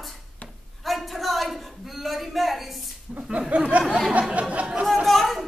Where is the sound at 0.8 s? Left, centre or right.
Centre.